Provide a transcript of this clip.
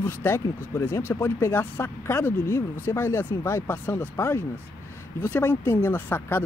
Livros técnicos, por exemplo, você pode pegar a sacada do livro, você vai ler assim, vai passando as páginas, e você vai entendendo a sacada.